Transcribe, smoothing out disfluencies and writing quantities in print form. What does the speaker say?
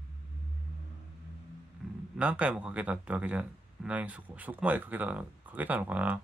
何回もかけたってわけじゃない、そこまでかけたのかな。